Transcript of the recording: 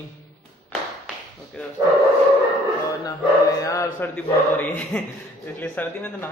Okay दोस्तों, और नहा ले यार, सर्दी बहुत हो रही है इसलिए सर्दी में तो नहा।